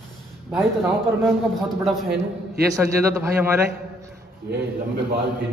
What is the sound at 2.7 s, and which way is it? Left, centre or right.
Speech, centre.